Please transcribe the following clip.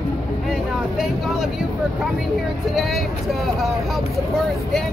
And thank all of you for coming here today to help support Stand.